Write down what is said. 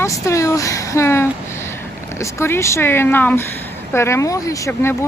Настрою, скоріше нам перемоги, щоб не було.